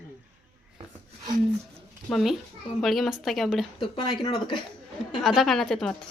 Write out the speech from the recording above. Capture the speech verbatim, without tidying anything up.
ಹ್ಞೂ ಮಮ್ಮಿ, ಹೋಳ್ಗೆ ಮಸ್ತ್ ಆಗ್ಯಾವ ಬಿಡು. ತುಪ್ಪನ ಹಾಕಿ ನೋಡು ಅದಕ್ಕೆ. ಅದ ಕಾಣತೈತೆ ಮತ್ತೆ.